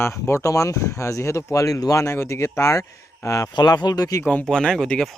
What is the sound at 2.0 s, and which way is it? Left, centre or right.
Speech, left.